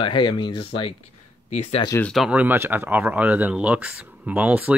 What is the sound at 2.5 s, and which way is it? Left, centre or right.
Speech, right.